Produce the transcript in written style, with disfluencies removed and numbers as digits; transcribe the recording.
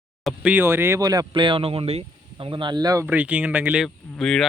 അപ്പോൾ ഈ ഒരേപോലെ അപ്ലൈ ആവുന്നത് കൊണ്ട് നമുക്ക് നല്ല ബ്രേക്കിംഗ് ഉണ്ടെങ്കിൽ വീഴാൻ.